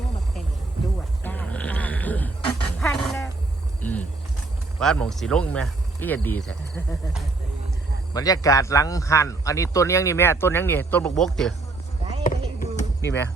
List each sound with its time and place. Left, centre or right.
1.2 s a sound: centre
2.8 s dog: centre
4.8 s speech: centre
8.1 s a man's voice: centre
12.2 s a sound: left
13.0 s speech: centre